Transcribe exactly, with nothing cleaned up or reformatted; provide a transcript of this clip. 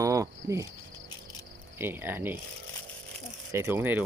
นี่ นี่อ่ะนี่ ใส่ถุงใส่ถุง